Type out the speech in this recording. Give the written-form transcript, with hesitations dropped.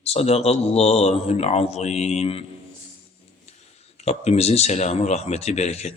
Sadakallahul azim. Rabbimizin selamı, rahmeti, bereketi.